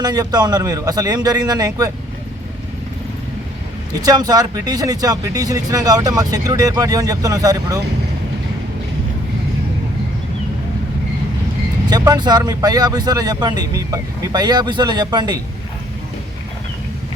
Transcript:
అని చెప్తా ఉన్నారు మీరు. అసలు ఏం జరిగిందని ఎంక్వైరీ ఇచ్చాం సార్, పిటిషన్ ఇచ్చాం. పిటిషన్ ఇచ్చినాం కాబట్టి మాకు సెక్యూరిటీ ఏర్పాటు చేయమని చెప్తున్నాం సార్. ఇప్పుడు చెప్పండి సార్, మీ పై ఆఫీసర్లు చెప్పండి, మీ పై ఆఫీసర్లు చెప్పండి.